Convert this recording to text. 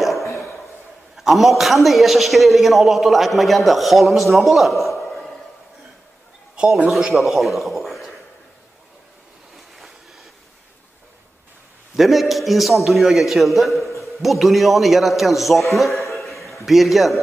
Ammo qanday yashash kerakligini Alloh taolo aytmaganda holimiz nima bo'lardi? Holimiz o'shalarning holidaqa bo'lardi. Demak, inson dunyoga keldi, bu dunyoni yaratgan zotni bergan.